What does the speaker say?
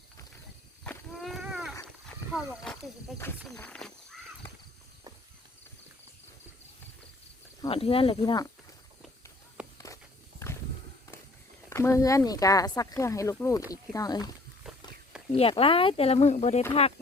พ่อบอกว่าจะไปกินสินดา หอดเฮือนเลยพี่น้อง เมื่อเฮือนนี่ก็ซักเครื่องให้ลูกๆอีกพี่น้องเอ้ย เวียกหลายแต่ละมื้อบ่ได้พัก